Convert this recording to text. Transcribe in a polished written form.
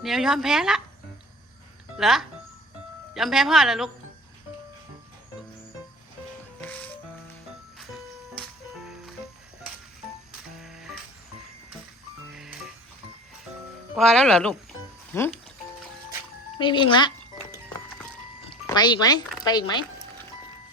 เดี๋ยวยอมแพ้ละ เหรอ ยอมแพ้พ่อเหรอลูก พอแล้วเหรอลูก หึ ไม่วิ่งละ ไปอีกไหม ไปอีกไหม